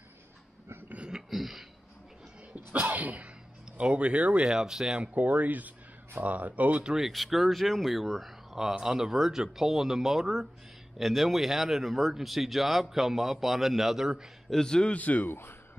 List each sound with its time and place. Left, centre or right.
1.3 s a sound: centre
2.5 s sneeze: right
3.7 s speech: right
4.5 s speech: centre
5.1 s speech: right
6.8 s speech: centre
7.1 s speech: centre
14.5 s a man's voice: centre
14.9 s speech: left